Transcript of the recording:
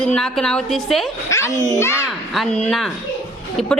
నాకు నవ్వుతీస్తే అన్న అన్న. ఇప్పుడు.